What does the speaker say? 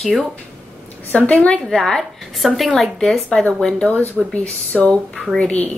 Cute. Something like that. Something like this by the windows would be so pretty.